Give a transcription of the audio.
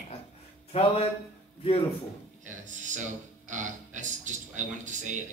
Tell it beautiful. Yes. So that's just I wanted to say.